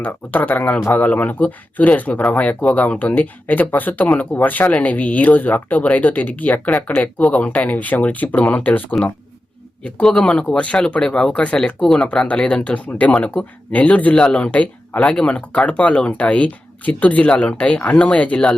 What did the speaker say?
ఉత్తర తెలంగాణ భాగాల్లో మనకు సూర్యరశ్మి ప్రభావం ఎక్కువగా ఉంటుంది. అయితే ప్రస్తుతం మనకు వర్షాలు అనేవి ఈ రోజు అక్టోబర్ 5వ తేదీకి ఎక్కడెక్కడ ఎక్కువగా ఉంటాయనే విషయం గురించి ఇప్పుడు మనం తెలుసుకుందాం. ఎక్కువగా మనకు వర్షాలు పడే అవకాశాలు ఎక్కువగా ఉన్న ప్రాంతాలు ఏదంటే మనకు నెల్లూరు జిల్లాలో ఉంటాయి, అలాగే మనకు కడపలో ఉంటాయి, చిత్తూరు జిల్లాలో ఉంటాయి, అన్నమయ్య జిల్లాలో.